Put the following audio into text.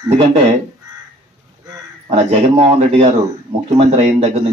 ఎందుకంటే మన జగన్మోహన్ రెడ్డి గారు ముఖ్యమంత్రి అయిన దగ్గర నుంచి.